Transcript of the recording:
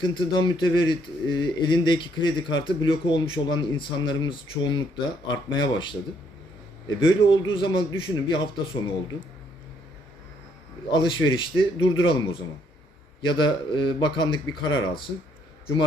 Sıkıntıdan mütevellit elindeki kredi kartı bloke olmuş olan insanlarımız çoğunlukla artmaya başladı. Böyle olduğu zaman düşünün, bir hafta sonu oldu. Alışverişti, durduralım o zaman. Ya da bakanlık bir karar alsın.